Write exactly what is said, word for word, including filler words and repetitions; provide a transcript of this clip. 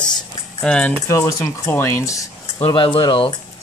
And fill it with some coins, little by little.